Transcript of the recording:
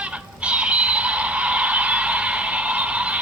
(no speech)